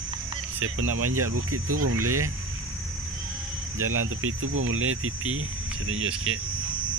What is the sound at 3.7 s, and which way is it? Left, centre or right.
Speech, right.